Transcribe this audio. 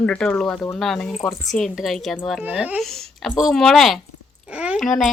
ഉണ്ടിട്ടുള്ളൂ. അതുകൊണ്ടാണ് ഞാൻ കുറച്ച് കഴിഞ്ഞിട്ട് കഴിക്കാമെന്ന് പറഞ്ഞത്. അപ്പോൾ മോളെ പറഞ്ഞേ.